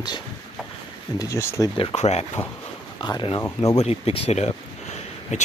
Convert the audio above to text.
And they just leave their crap. I don't know. Nobody picks it up. I